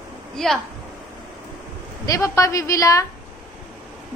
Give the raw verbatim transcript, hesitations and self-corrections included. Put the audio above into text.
या दे पप्पा विवीला.